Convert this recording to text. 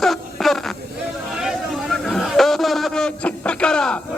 ওদের আগে চিত্ত কারা?